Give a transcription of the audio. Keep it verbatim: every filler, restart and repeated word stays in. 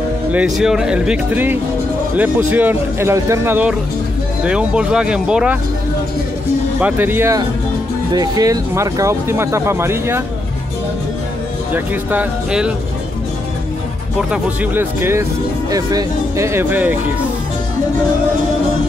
Le hicieron el Big Three, le pusieron el alternador de un Volkswagen Bora, batería de gel marca Óptima, tapa amarilla. Y aquí está el portafusibles que es S E F X.